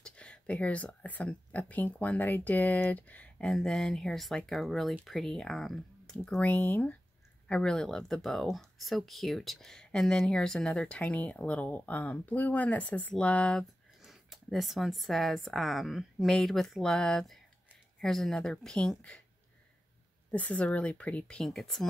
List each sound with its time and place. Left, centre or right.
0.0 s a sound: centre
1.0 s speech: left
3.4 s speech: centre
6.1 s speech: centre
6.5 s speech: left
7.4 s speech: centre
14.0 s speech: centre
20.2 s speech: left
21.5 s speech: centre